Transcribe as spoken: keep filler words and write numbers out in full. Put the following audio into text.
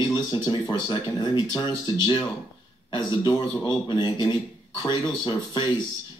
He listened to me for a second, and then he turns to Jill as the doors were opening, and he cradles her face.